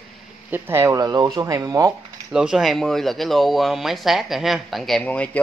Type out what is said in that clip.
Tiếp theo là lô số 21. Lô số 20 là cái lô máy sát rồi ha, tặng kèm con echo.